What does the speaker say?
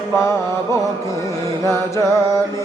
পাবো কি না জানি।